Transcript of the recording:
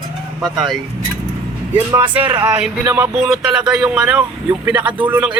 Patay. Yan mga sir, hindi na mabunot talaga yung ano, yung pinakadulo ng